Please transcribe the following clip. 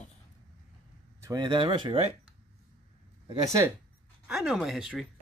20th anniversary, right? Like I said, I know my history.